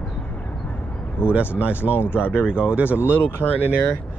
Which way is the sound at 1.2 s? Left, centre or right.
Left.